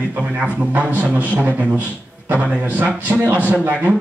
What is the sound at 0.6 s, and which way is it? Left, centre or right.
A man's voice, right.